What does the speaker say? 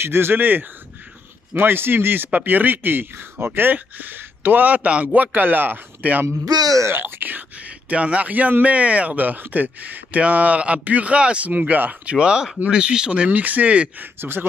Je suis désolé. Moi, ici, ils me disent Papy Ricky, ok? Toi, t'es un guacala, t'es un burk, t'es un arien de merde, t'es un pur race, mon gars, tu vois? Nous, les Suisses, on est mixés. C'est pour ça qu'on